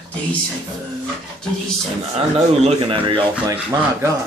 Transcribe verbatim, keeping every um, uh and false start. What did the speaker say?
Did he say food? Did he say And I know looking at her, y'all think, my God.